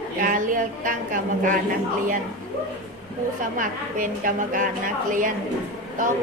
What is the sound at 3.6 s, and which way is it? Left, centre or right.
A woman's voice, right.